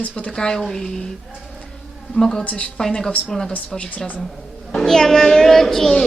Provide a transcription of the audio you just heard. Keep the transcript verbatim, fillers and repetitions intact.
Spotykają i mogą coś fajnego, wspólnego stworzyć razem. Ja mam rodzinę.